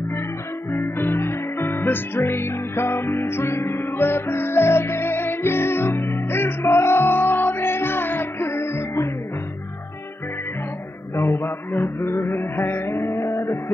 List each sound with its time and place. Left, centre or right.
0.7 s music: left
11.1 s mantra: left